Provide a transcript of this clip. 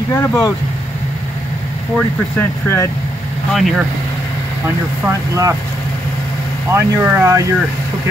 You got about 40% tread on your front left, on your okay.